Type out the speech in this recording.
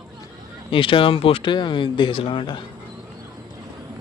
Instagram পোস্টে আমি দেখেছিলাম এটা।